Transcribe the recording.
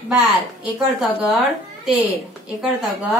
12, એકડ તગડ 13, એકડ તગડ.